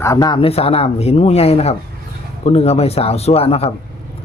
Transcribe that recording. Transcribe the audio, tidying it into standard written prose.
อาบน้ำในสระน้ำเห็นงูใหญ่นะครับ ผู้หนึ่งเอาไม้สาวซั่วเนาะครับ